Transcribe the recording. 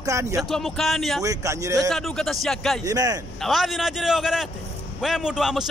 Nĩtwamũkania. Mwĩkanyĩre. Twĩ ta ndungata cia Ngai. Amen. Na wathiĩ na njĩra ĩyo ũgerete, we mũndũ wa.